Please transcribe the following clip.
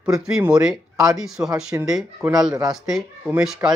Prithvi More, Aadi Suhas Shinde, Kunal Raste, Umesh Kale.